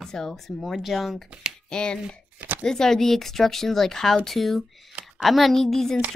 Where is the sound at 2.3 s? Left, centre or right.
Right.